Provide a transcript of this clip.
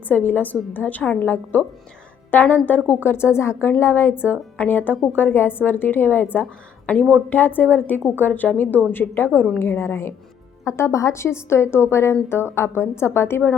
चवीलासुद्धा छान लागतो. त्यानंतर कुकरचं झाकण लावायचं आणि आता कुकर गॅसवरती ठेवायचा आणि मोठ्या आचेवरती कुकरच्या मी 2 शिट्ट्या करून घेणार आहे. आता भात शिजतोय तोपर्यंत आपण चपाती.